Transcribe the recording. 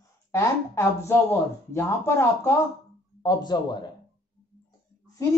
An observer, यहां पर आपका ऑब्जर्वर है। फिर।